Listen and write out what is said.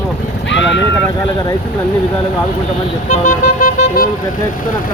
వాళ్ళు అనేక రకాలుగా రైతులను అన్ని విధాలుగా ఆదుకుంటామని చెప్తా ఉన్నారు. ఈరోజు పెద్ద ఎత్తున.